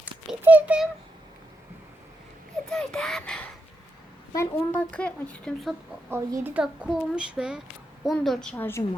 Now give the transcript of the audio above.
Bitirdim. Bitirdim. Ben 10 dakika yapmak istiyorum. Saat 7 dakika olmuş ve 14 şarjım var.